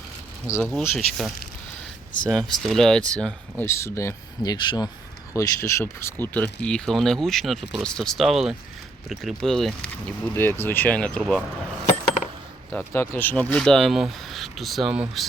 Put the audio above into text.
Заглушечка, це вставляється ось сюди. Якщо хочете, щоб скутер їхав не гучно, то просто вставили, прикріпили, і буде як звичайна труба. Так, також наблюдаємо ту саму.